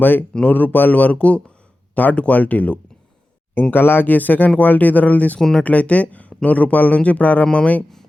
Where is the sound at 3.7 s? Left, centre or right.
Left.